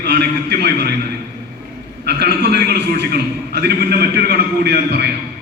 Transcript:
ആണ് കൃത്യമായി പറയുന്നത്. ആ കണക്കൊന്ന് നിങ്ങൾ സൂക്ഷിക്കണം. അതിനു മുന്നേ മറ്റൊരു കണക്ക് കൂടി ഞാൻ പറയാം.